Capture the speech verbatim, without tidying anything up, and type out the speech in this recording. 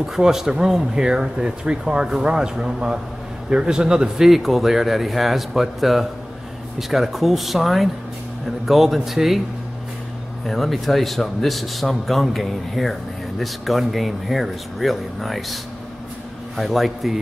Across the room here, the three-car garage room, uh, there is another vehicle there that he has, but uh, he's got a cool sign and a golden T. And let me tell you something, this is some gun game here, man. This gun game here is really nice. I like the